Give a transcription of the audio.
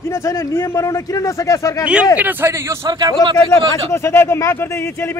किन छैन नियम बनाउन किन नसके सरकारले? नियम किन छैन? यो सरकारको मात्रै फाँसीको सजायको माग गर्दै यी चेली।